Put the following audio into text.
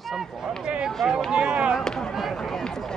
Okay, Carl, yeah.